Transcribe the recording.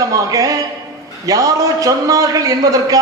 யாரோ சொன்னார்கள் என்பதற்காக.